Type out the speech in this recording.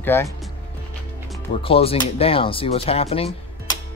Okay? We're closing it down. See what's happening?